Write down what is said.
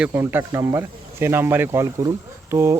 Contact number, সে নাম্বারে call করুন। তো।